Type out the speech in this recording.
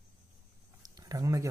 रंग में क्या।